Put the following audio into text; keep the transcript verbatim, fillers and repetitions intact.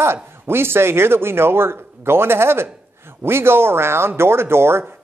We say here that we know we're going to heaven. We go around door to door.